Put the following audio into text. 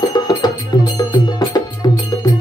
(no speech)